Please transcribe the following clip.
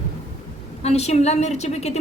आणि शिमला मिरची बी किती.